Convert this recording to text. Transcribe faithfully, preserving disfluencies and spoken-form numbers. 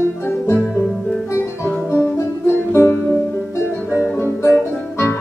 (no speech)